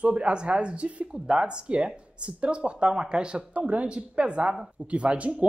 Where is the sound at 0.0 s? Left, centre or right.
Right.